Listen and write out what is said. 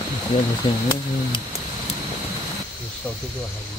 Sau cái đồ.